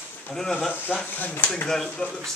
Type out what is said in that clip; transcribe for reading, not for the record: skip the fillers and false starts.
I don't know, that kind of thing there, that looks